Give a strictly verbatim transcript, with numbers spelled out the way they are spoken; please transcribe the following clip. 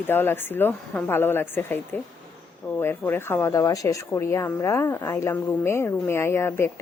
খিদাও লাগছিল, ভালো লাগছে খাইতে। তো এরপরে খাওয়া দাওয়া শেষ করিয়া আমরা আইলাম রুমে। রুমে আইয়া ব্যাগ।